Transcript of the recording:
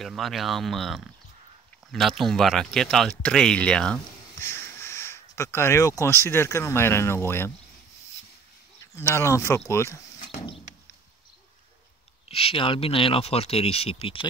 Filmarea am dat un varachet, al treilea, pe care eu consider că nu mai era nevoie, dar l-am făcut și albina era foarte risipită.